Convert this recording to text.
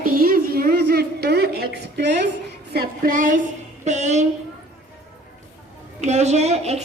Is used to express surprise, pain, pleasure.